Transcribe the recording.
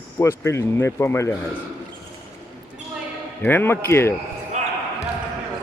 Поспіль не помиляється. Євген Макеєв.